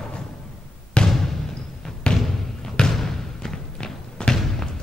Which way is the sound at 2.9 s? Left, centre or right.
Centre.